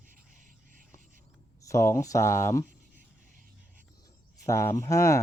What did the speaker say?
23 35